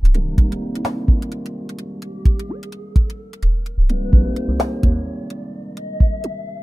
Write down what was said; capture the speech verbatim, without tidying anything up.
(no speech)